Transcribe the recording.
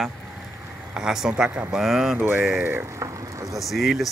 A ração tá acabando, as vasilhas.